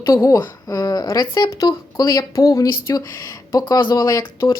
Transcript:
Того рецепту, коли я повністю показувала, як торт.